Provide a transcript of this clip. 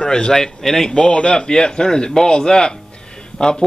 It ain't boiled up yet. As soon as it boils up, I'll pour.